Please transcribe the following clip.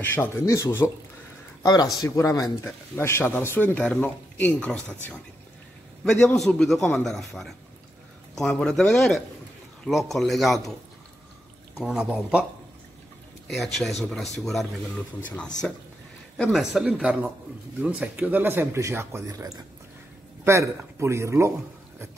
Lasciato in disuso avrà sicuramente lasciato al suo interno incrostazioni. Vediamo subito come andare a fare. Come potete vedere, l'ho collegato con una pompa e acceso per assicurarmi che lui funzionasse e messo all'interno di un secchio della semplice acqua di rete. Per pulirlo e